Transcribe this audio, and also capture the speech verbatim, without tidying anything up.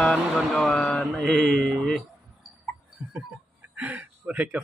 Kawan-kawan. Eh. Mereka.